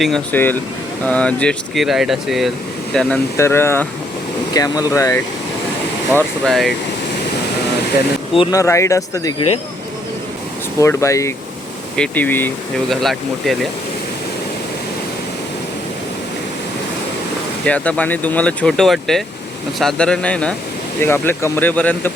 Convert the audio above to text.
असेल, jet ski ride असेल, त्यानंतर camel ride, horse ride, त्यानंतर पूर्ण राईड असतात इकडे. Sport bike, ATV. हे बघा, लाट मोठी आली आहे. हे आता पाणी तुम्हाला छोटं वाटतंय, पण साधारण आहे ना एक आपल्या कमरेपर्यंत.